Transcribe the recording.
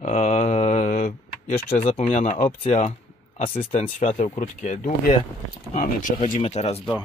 Jeszcze zapomniana opcja, asystent świateł krótkie, długie. A my przechodzimy teraz do